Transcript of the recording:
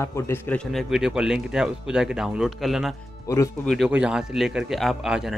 आपको डिस्क्रिप्शन में एक वीडियो का लिंक दिया, उसको जाके डाउनलोड कर लेना और उसको वीडियो को यहाँ से लेकर के आप आ जाना।